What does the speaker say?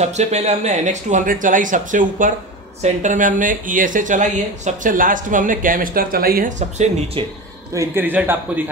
सबसे पहले हमने NX 200 चलाई सबसे ऊपर, सेंटर में हमने ESA चलाई है, सबसे लास्ट में हमने कैम स्टार चलाई है सबसे नीचे। तो इनके रिजल्ट आपको दिखा।